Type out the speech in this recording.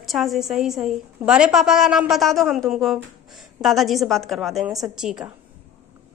अच्छा से सही सही बड़े पापा का नाम बता दो, हम तुमको दादाजी से बात करवा देंगे सच्ची का।